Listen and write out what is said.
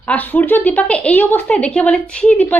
আর সূর্য দীপাকে এই অবস্থায় দেখে বলে, ছি দীপা।